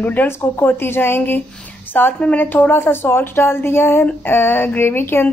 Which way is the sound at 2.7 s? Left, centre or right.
Left.